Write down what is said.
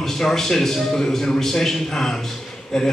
To our citizens, because it was in recession times that.